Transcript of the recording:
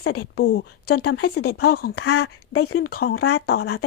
เสด็จปู่จนทำให้เสด็จพ่อของข้าได้ขึ้นครองราชย์ต่อแล้ว